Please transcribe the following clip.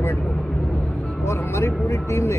को और हमारी पूरी टीम ने।